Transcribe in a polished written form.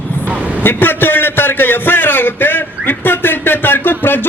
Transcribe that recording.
27ನೇ ತಾರೀಕು FIR ಆಗುತ್ತೆ. 28ನೇ ತಾರೀಕು.